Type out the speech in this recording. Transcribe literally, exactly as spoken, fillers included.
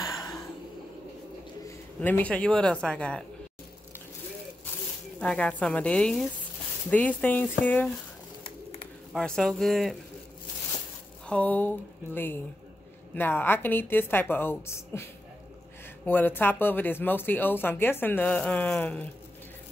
Let me show you what else I got. I got some of these. These things here are so good. Holy. Now, I can eat this type of oats. Well, the top of it is mostly oats. I'm guessing the um.